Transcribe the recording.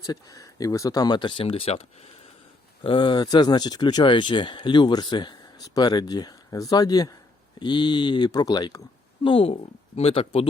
І висота 1,70 м. Це значить, включаючи люверси спереді, ззаді і проклейку. Ну, ми так подумали.